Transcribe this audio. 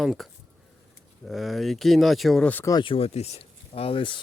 Який почав розкачуватись, але.